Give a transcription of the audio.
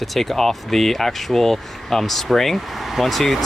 To take off the actual spring. Once you